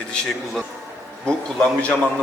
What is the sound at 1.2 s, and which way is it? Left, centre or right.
Speech, centre.